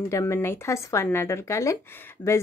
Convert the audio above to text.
እንደምናይ ተስፋ እናደርጋለን።